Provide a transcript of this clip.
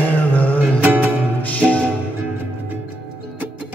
Revolution.